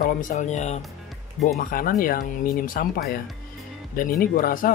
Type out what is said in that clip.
Kalau misalnya bawa makanan yang minim sampah ya. Dan ini gue rasa